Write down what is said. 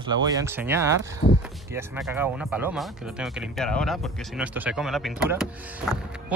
Os la voy a enseñar, que ya se me ha cagado una paloma, que lo tengo que limpiar ahora, porque si no esto se come la pintura.